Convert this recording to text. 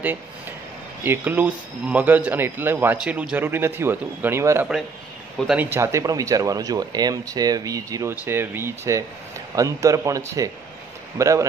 એકલું મગજ અને એટલે વાંચેલું જરૂરી નથી હોતું. ઘણીવાર આપણે પોતાની જાતે પણ વિચારવાનું. જુઓ, એમ છે, વી 0 છે, વી છે, અંતર પણ છે, બરાબર.